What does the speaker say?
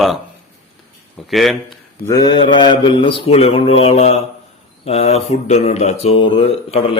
Okay, ഇത് റാബലിന് സ്കൂളിൽ കൊണ്ടുപോകാനുള്ള ഫുഡാണ് കേട്ടോ. ചോറ്, കടല.